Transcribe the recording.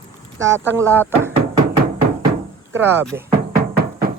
Latang lata. Grabe.